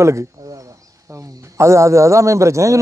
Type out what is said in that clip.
உங்களுக்கு. அதுதான் மெயின் பிரச்சனை.